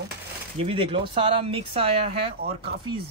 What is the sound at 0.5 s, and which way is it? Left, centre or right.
Speech, right.